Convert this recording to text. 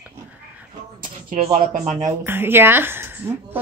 Cheetos all up in my nose. Yeah.